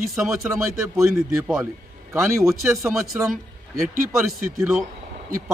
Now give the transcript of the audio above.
ఈ సంవత్సరం అయితే పోయింది దీపావళి, కానీ వచ్చే సంవత్సరం ఎట్టి పరిస్థితిలో ఈ